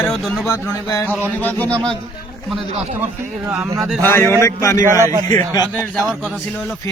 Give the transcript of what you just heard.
ধন্যবাদ রনি ভাই। আর রনি ভাইয়ের জন্য আমরা মানে এদিকে আসতে পারছি। আমাদের ভাই অনেক পানি ভাই। আমাদের যাওয়ার কথা ছিল হলো।